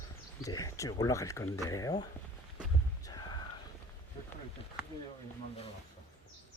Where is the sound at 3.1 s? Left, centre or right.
Centre.